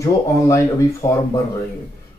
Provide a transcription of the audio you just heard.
जो ऑनलाइन अभी फॉर्म भर रहे हैं।